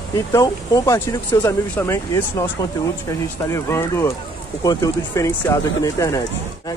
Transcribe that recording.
Então, compartilhe com seus amigos também esses nossos conteúdos que a gente está levando o conteúdo diferenciado aqui na internet.